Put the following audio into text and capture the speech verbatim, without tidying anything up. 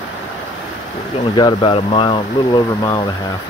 We've only got about a mile, a little over a mile and a half.